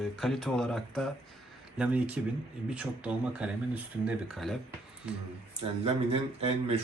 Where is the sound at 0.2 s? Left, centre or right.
Centre.